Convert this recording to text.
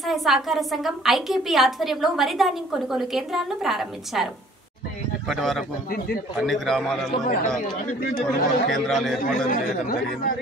వ్యవసాయ సహకార సంఘం ఐకేపీ ఆధ్వర్యంలో వరి ధాన్యం కొనుగోలు కేంద్రాలను ప్రారంభించారు. ఇప్పటి వరకు అన్ని గ్రామాలలో కూడా కొనుగోలు కేంద్రాలు ఏర్పాటు చేయడం జరిగింది.